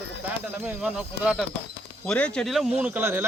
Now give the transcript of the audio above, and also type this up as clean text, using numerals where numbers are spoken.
Plant எல்லாமே இந்த மாதிரி நல்லா புதலாட்டம் இருக்கும். ஒரே செடியில் 3 கலர்.